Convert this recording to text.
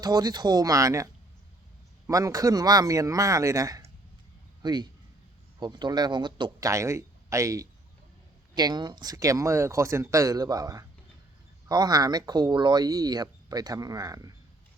โทรที่โทรมาเนี่ย มันขึ้นว่าเมียนมาเลยนะ เฮ้ย ผมตอนแรกผมก็ตกใจ เฮ้ย ไอแก๊งสแกมเมอร์คอลเซ็นเตอร์หรือเปล่าวะเขาหาแมคโคร120ครับ ไปทำงาน